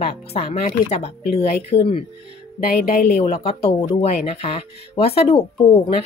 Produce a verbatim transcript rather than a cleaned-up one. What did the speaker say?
แบบสามารถที่จะแบบเลื้อยขึ้น ได้ได้เร็วแล้วก็โตด้วยนะคะ วัสดุปลูกนะคะ